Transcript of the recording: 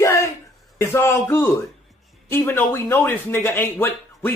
It's all good. Even though we know this nigga ain't what we